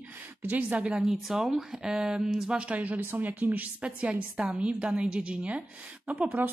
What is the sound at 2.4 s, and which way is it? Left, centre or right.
A woman's voice, centre.